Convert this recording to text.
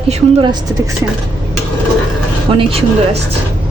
কি সুন্দর আসছে দেখছেন, অনেক সুন্দর আসছে।